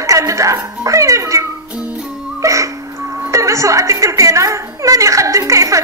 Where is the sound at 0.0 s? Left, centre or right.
Right.